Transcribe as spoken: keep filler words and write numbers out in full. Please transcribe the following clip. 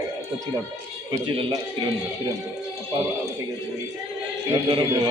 കൊച്ചിയിലോട്ട്? കൊച്ചിയിലല്ല, തിരുവനന്തപുരം. തിരുവനന്തപുരം. അപ്പോൾ അവിടത്തേക്ക് പോയി. തിരുവനന്തപുരം.